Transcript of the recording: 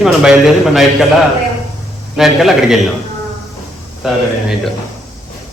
మనం బయలుదేరి మన నైట్ కల్లా అక్కడికి వెళ్ళినాం, సాటర్డే నైట్.